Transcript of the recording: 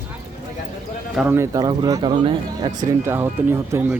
কারণে, তাড়াহুড়ার কারণে অ্যাক্সিডেন্টে আহত নিহত।